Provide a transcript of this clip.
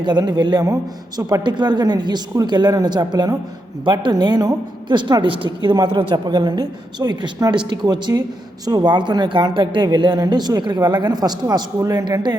కదండి వెళ్ళాము. సో పర్టికులర్గా నేను ఈ స్కూల్కి వెళ్ళానని చెప్పలేను, బట్ నేను కృష్ణా డిస్టిక్ ఇది మాత్రం చెప్పగలనండి. సో ఈ కృష్ణా డిస్టిక్ వచ్చి సో వాళ్ళతో నేను కాంటాక్టే వెళ్ళానండి. సో ఇక్కడికి వెళ్ళగానే ఫస్ట్ ఆ స్కూల్లో ఏంటంటే.